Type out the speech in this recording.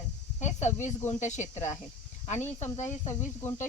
हे 26 गुंठ क्षेत्र आहे आणि समजा हे 26 गुंठ.